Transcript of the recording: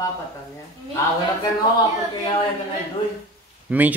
Papa también. Ah, bueno que no, porque ya voy a tener dulce.